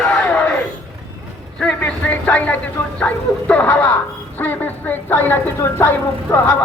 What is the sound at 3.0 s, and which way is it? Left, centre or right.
Speech, centre.